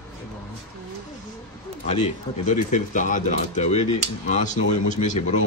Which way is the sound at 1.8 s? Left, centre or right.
Left.